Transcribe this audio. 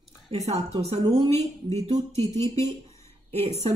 Esatto, salumi di tutti i tipi e